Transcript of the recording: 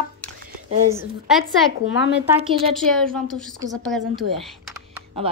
W ECK-u mamy takie rzeczy, ja już wam to wszystko zaprezentuję. Dobra.